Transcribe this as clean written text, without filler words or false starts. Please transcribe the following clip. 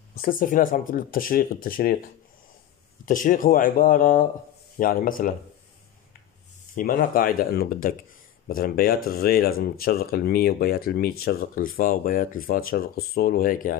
بس لسه في ناس عم تقول التشريق التشريق. التشريق هو عبارة يعني مثلا هي ما قاعدة انه بدك مثلا بيات الري لازم تشرق المي، وبيات المي تشرق الفا، وبيات الفا تشرق الصول وهيك يعني.